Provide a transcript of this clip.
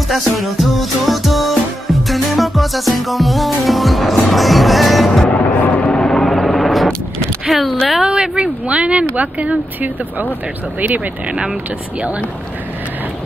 Solo tú, tú, tú. Tenemos cosas en común, baby. Hello everyone and welcome to the, oh, there's a lady right there and I'm just yelling.